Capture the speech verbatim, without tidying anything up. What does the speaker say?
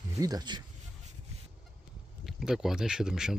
Nie widać. Dokładnie siedemdziesiąt.